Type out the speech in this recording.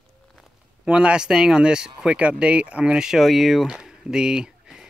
One last thing on this quick update, I'm going to show you the